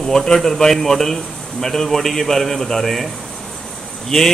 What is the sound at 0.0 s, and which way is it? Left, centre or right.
Speech, centre.